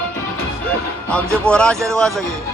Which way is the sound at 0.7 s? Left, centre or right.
Centre.